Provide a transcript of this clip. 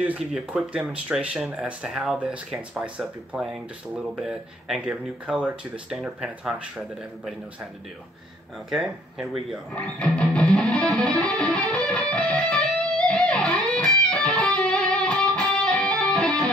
Do is give you a quick demonstration as to how this can spice up your playing just a little bit and give new color to the standard pentatonic shred that everybody knows how to do. Okay, here we go.